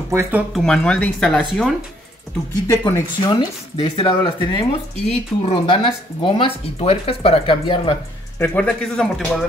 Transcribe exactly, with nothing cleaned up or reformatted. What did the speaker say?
Supuesto, tu manual de instalación, tu kit de conexiones, de este lado las tenemos, y tus rondanas, gomas y tuercas para cambiarlas. Recuerda que estos amortiguadores